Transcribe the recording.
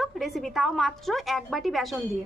Recipe, তাও মাত্র এক বাটি বেসন দিয়ে।